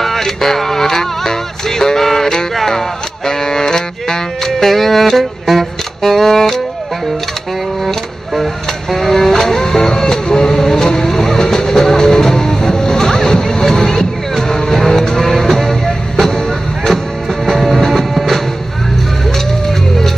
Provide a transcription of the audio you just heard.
Mardi Gras, see the Mardi Gras.